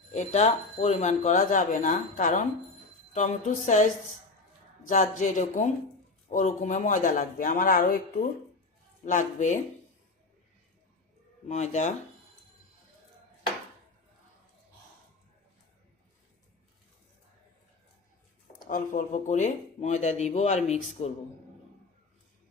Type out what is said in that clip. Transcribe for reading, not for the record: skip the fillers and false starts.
এটা পরিমাণ করা যাবে না, কারণ টমেটোর সাইজ যার যেরকম ওরকমই ময়দা লাগবে। আমার আরও একটু লাগবে ময়দা। অল্প অল্প করে ময়দা দিব আর মিক্স করব।